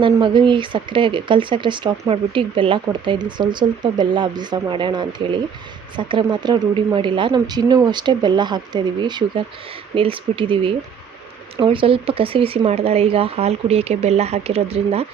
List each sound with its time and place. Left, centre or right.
0.0 s speech: centre